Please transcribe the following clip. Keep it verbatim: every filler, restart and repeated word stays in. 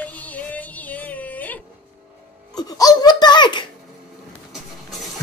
Oh, what the heck?